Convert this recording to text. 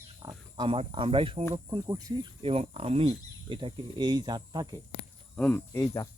আমরাই সংরক্ষণ করছি এবং আমি এটাকে, এই জাতটাকে, এই জাত।